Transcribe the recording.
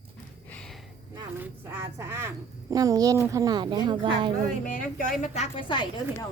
น้ำสะอาดสะอ้าง น้ำเย็นขนาดเด้อ เฮาบาย เบิ่ง แม่น้องจอยมาตักไปใส่เด้อพี่น้อง